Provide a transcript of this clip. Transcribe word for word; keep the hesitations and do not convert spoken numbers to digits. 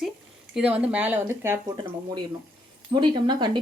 இதை வந்து மேலே வந்து கேப் போட்டு நம்ம மூடிடணும். மூடிட்டோம்னா கண்டிப்பாக.